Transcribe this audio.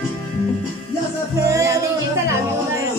Mi amiguita la viuda.